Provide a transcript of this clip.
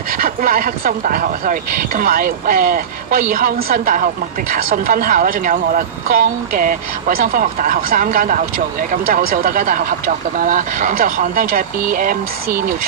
克拉克森大學，sorry，同埋威爾康辛大學麥迪遜分校啦，仲有俄勒岡嘅衛生科學大學三間大學做嘅，咁就好似好多間大學合作咁樣啦，咁就刊登咗喺 BMC。